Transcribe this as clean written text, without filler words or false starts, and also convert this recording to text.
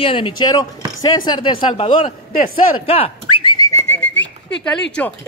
De Michero, César de Salvador de cerca. Y Calicho.